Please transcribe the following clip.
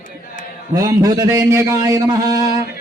ఓం భూతసైన్యకాయ నమః.